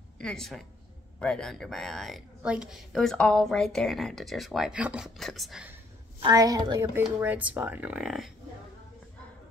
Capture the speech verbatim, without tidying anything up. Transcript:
And I just went right under my eye. Like, it was all right there, and I had to just wipe it off because I had like a big red spot under my eye.